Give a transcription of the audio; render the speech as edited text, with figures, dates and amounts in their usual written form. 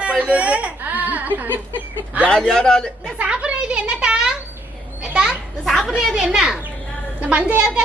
ஜாலியான ஆளு. இந்த சாப்பிடுற இது என்னத்தா? ஏத்தா, இந்த சாப்பிடுறது என்ன? இந்த மஞ்சையா இருக்க.